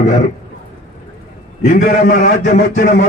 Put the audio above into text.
గారు. ఇందిరమ్మ రాజ్యం వచ్చిన.